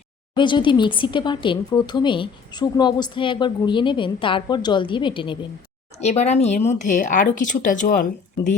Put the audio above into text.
তবে যদি মিক্সিতে বাটেন, প্রথমে শুকনো অবস্থায় একবার গুঁড়িয়ে নেবেন, তারপর জল দিয়ে বেটে নেবেন। এবার আমি এর মধ্যে আরও কিছুটা জল দিয়ে।